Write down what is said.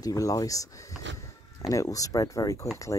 With lice, and it will spread very quickly.